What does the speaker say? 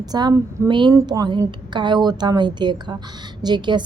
चा main point काय होता माहिती आहे का, जे की.